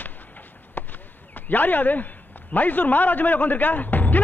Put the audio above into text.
யார் யாது? மைசூர் மகாராஜா மாதிரி உட்காந்துருக்க.